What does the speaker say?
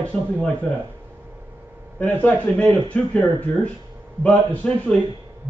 Something like that. And it's actually made of two characters, but essentially